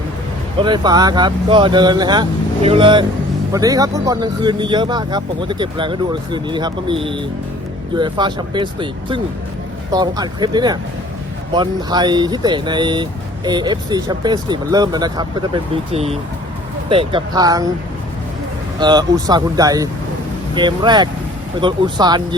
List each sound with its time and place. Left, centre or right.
0.6 s speech: centre
18.8 s speech: centre